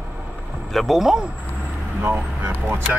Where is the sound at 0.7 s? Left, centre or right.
Centre.